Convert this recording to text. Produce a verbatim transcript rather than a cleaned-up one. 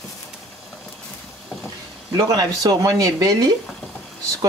Biloko na biso omoni ebeli.